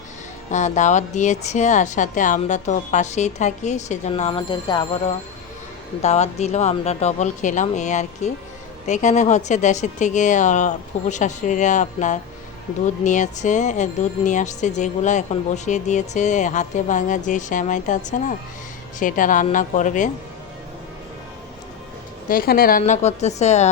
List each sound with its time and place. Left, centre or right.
0.5 s speech: left
22.3 s speech: left